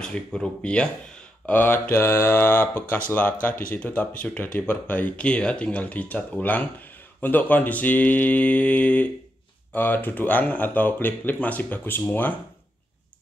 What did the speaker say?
Ribu rupiah. Ada bekas laka di situ tapi sudah diperbaiki ya, tinggal dicat ulang. Untuk kondisi dudukan atau klip-klip masih bagus semua.